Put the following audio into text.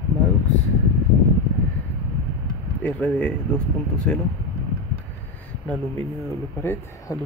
Madux RD 2.0, en aluminio de doble pared,